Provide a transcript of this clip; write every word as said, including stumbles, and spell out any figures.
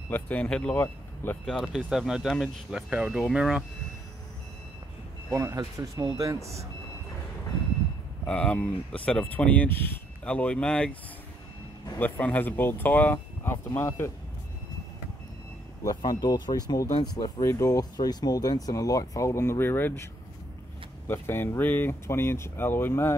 Left hand headlight, left guard appears to have no damage, left power door mirror. Bonnet has two small dents. Um, a set of twenty inch alloy mags. Left front has a bald tyre, aftermarket. Left front door, three small dents. Left rear door, three small dents and a light fold on the rear edge. Left hand rear, twenty inch alloy mag.